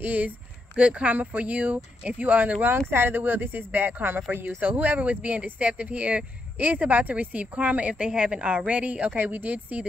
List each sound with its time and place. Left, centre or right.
0.0 s speech: right
2.9 s speech: right